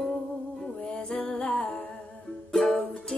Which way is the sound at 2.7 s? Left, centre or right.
Centre.